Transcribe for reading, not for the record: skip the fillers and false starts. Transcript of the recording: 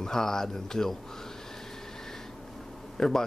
Hide until everybody.